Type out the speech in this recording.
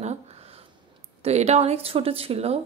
না। তো এটা অনেক ছোট ছিল।